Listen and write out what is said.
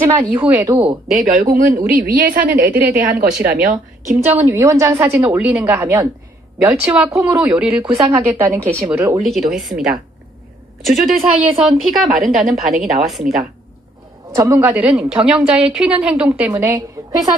하지만 이후에도 내 멸공은 우리 위에 사는 애들에 대한 것이라며 김정은 위원장 사진을 올리는가 하면 멸치와 콩으로 요리를 구상하겠다는 게시물을 올리기도 했습니다. 주주들 사이에선 피가 마른다는 반응이 나왔습니다. 전문가들은 경영자의 튀는 행동 때문에 회사